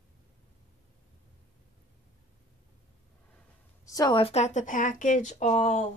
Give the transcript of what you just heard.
So I've got the package all